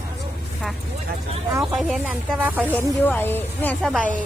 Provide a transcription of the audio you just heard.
ค่ะ เอาข่อยเห็นอันแต่ว่าข่อยเห็นอยู่ไอ้แม่สบาย